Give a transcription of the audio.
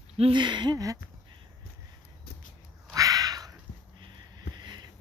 Wow.